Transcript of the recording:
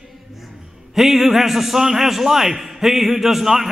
He who has the Son has life. He who does not